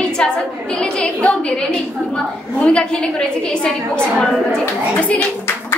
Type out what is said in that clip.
इच्छा छ, त्यसले चाहिँ एकदम धेरै नै भूमिका खेलेको रहेछ कि यसरी बोक्सी बनाउनु चाहिँ। जसरी।